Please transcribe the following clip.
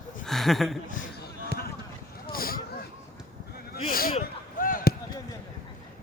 뒤에 뒤에.